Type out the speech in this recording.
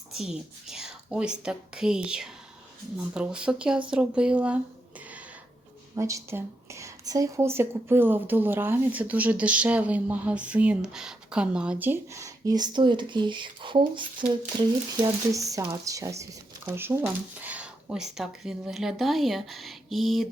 Ось такий набросок я зробила. Бачите, цей холст я купила в Доларамі, це дуже дешевий магазин в Канаді. І стоїть такий холст 3,50. Зараз я покажу вам. Ось так він виглядає. І